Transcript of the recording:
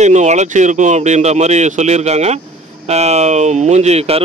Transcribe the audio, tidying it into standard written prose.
இன்னும் வளர்ச்சி இருக்கும் அப்படின்ற மாதிரி சொல்லியிருக்காங்க. மூஞ்சி கரு.